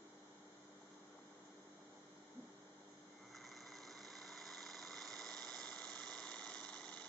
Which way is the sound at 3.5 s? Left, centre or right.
Centre.